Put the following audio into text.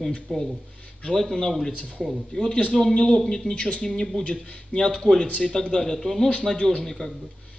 Полу. Желательно на улице, в холод. И вот если он не лопнет, ничего с ним не будет, не отколется и так далее, то нож надежный как бы.